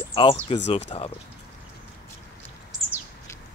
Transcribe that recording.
Auch gesucht habe.